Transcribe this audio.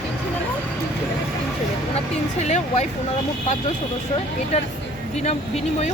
তিন ছেলে, ওনার তিন ছেলে, ওয়াইফ, ওনারা মোট পাঁচজন সদস্য। এটার বিনিময়ে।